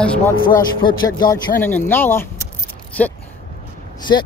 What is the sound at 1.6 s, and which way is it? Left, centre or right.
Speech, centre.